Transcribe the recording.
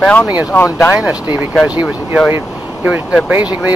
Founding his own dynasty because he was, you know, he was basically.